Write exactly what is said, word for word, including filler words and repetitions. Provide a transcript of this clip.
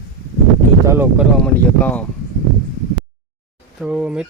તો ચાલો કરવા માંડીએ કામ. તો.